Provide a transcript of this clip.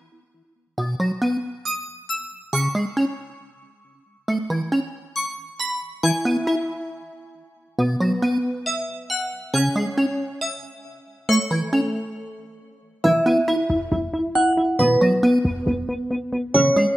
(no speech)